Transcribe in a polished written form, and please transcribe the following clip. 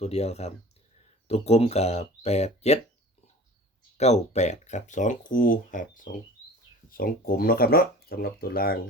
ตัวเดียวครับ ตัวกลมกับ87 98ครับสองคู่ครับสองกลมเนาะครับเนาะสำหรับตัวล่าง